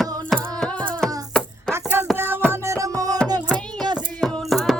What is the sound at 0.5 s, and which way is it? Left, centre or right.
Music, centre.